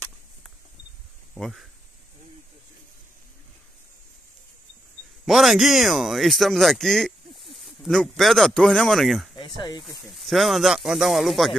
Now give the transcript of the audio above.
Moranguinho, estamos aqui no pé da torre, né, Moranguinho? É isso aí, Cristiano. Você vai mandar um alô pra quê,